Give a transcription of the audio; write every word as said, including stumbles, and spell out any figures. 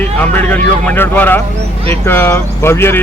આંબેડકર યુવક મંડળ દ્વારા એક અ, ભવ્ય.